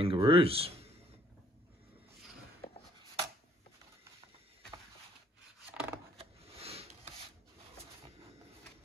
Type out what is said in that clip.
Kangaroos.